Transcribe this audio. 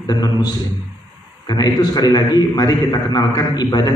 dan non-muslim. Karena itu sekali lagi mari kita kenalkan ibadah.